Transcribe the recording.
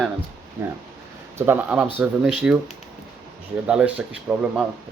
Więc nie wiem. Co tam Adam sobie wymyślił, że dalej jeszcze jakiś problem ma.